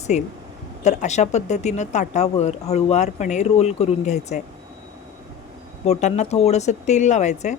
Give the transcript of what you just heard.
असेल तर अशा पद्धतीनं ताटावर हळुवारपणे रोल करून घ्यायचं आहे. बोटांना थोडंसं तेल लावायचं आहे.